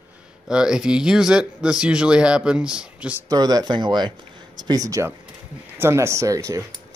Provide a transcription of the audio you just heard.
If you use it, this usually happens. Just throw that thing away. It's a piece of junk. It's unnecessary too.